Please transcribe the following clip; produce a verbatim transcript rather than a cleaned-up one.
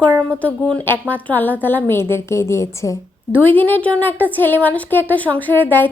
করার মতো গুণ একমাত্র আল্লাহ তাআলা মেয়েদেরকেই দিয়েছে। দুই দিনের জন্য একটা ছেলে মানুষকে একটা সংসারের দায়িত্ব।